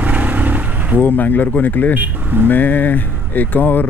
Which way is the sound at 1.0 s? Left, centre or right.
Left.